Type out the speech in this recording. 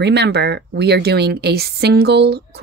Remember, we are doing a single